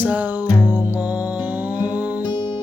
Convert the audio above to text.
ศร้าหมอง